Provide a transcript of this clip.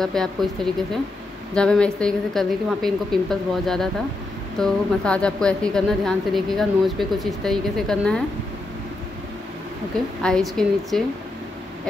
पे आपको इस तरीके से, जहाँ पे मैं इस तरीके से कर रही थी वहाँ पे इनको पिंपल्स बहुत ज़्यादा था, तो मसाज आपको ऐसे ही करना, ध्यान से देखिएगा। नोज़ पे कुछ इस तरीके से करना है, ओके, आइज के नीचे।